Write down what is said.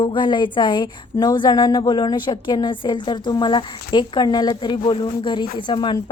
घालायचं आहे. 9 जणांना बोलवणं शक्य नसेल तर तुम्हाला एक कन्याला तरी बोलवून घरी तिचा मानपान.